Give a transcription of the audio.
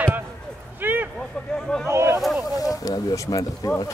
Det der blir å smelle etter hvert.